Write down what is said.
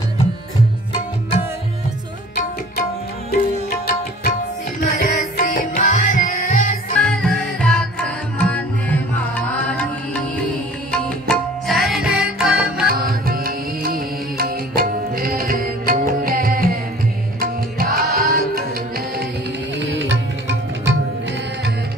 Simar Simar سل رکھ من ماہی، چرن کماہی، گر پورے میری راکھ لئی۔